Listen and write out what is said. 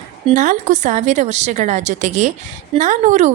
4000 ವರ್ಷಗಳ ಜೊತೆಗೆ 400.